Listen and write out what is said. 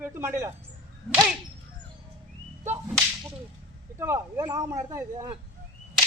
வெட்டு மண்டையில. ஏய், கிட்டவா, இதே நாகமனார் தான் இது.